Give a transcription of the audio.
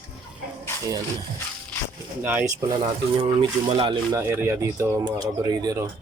Ayan. Inaayos pala natin yung medyo malalim na area dito, mga kabreeder. Oh.